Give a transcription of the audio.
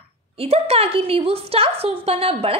ಇದಕ್ಕಾಗಿ ನೀವು ಸ್ಟಾರ್ ಸೋಂಪನ್ನು ಬಳಕೆ.